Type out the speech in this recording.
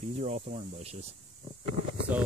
These are all thorn bushes. So